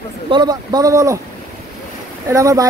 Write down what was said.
বলো বাবা বলো, এটা আমার ভাই।